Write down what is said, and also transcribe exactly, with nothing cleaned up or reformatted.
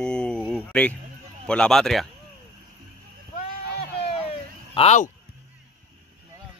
Sí, por la patria. ¡Au!